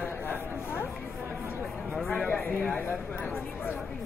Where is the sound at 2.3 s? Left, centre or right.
Left.